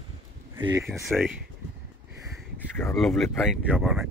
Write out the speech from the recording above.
As you can see, it's got a lovely paint job on it.